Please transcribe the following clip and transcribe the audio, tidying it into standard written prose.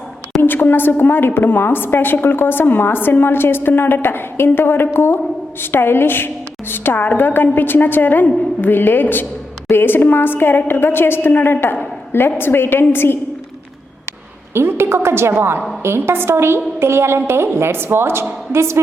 అనిపించుకున్న సుకుమార్ ఇప్పుడు మాస్ ప్రేక్షకుల కోసం మాస్ సినిమాలు చేస్తున్నాడట. ఇంతవరకు స్టైలిష్ స్టార్గా కనిపించిన Charan village based mass క్యారెక్టర్గా చేస్తున్నాడట. Let's wait and see. ఇంటికొక జవాన్ ఏంటా స్టోరీ తెలియాలంటే let's watch this.